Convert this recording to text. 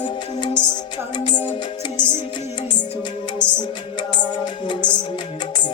കള്ളച്ചിരി ചിരിച്ചു, പുല്ലാങ്കുഴൽ വിളിച്ചു.